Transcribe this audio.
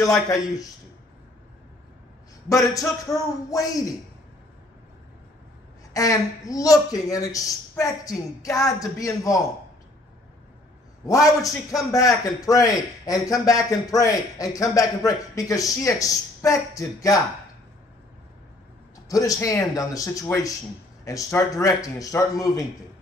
Like I used to. But it took her waiting and looking and expecting God to be involved. Why would she come back and pray and come back and pray and come back and pray? Because she expected God to put his hand on the situation and start directing and start moving things.